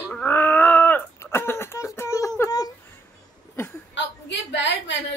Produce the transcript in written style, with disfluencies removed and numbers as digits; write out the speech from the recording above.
अब ये bad manner.